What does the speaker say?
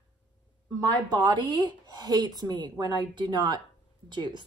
My body hates me when I do not juice.